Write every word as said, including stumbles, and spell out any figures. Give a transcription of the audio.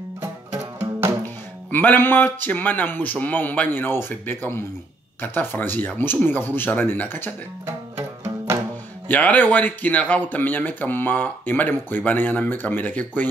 N balima cɛman na musomanw, n b'a ɲini aw fɛ, bɛɛ ka muɲu ka taa Faransi yan. Muso min ka furu sara nin na, a ka ca dɛ. Yagare wari kina ka wuta miɲame kama i ma dem ko ibana yana me kamera ke ko.